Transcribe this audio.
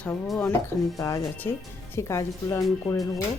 অনেকখানি কাজ আছে, সেই কাজগুলো আমি করে নেবো।